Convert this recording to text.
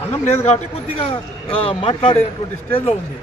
అన్నం లేదు కాబట్టి కొద్దిగా మాట్లాడేటువంటి స్టేజ్లో ఉంది.